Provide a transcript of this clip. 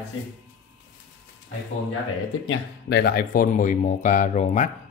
iPhone giá rẻ tiếp nha. Đây là iPhone 11 Pro Max.